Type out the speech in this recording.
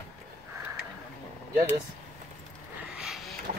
Yeah, it is.